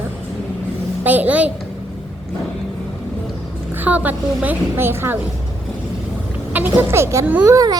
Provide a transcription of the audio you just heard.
เตะเลย เข้าประตูไหมไม่เข้าอีก อันนี้ก็เตะกันมั่วเลย